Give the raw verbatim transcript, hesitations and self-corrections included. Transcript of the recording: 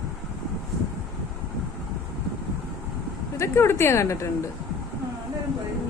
ഇതൊക്കെ ഇവിടുത്തെ ഞാൻ കണ്ടിട്ടുണ്ട്. ആ, അന്നേരം പോയി.